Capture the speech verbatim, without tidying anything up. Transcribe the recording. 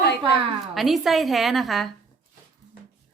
เปล่า อันนี้ไส้แท้นะคะ